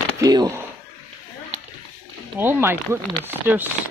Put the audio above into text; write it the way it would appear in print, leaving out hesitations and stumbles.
Phew. Oh my goodness, there's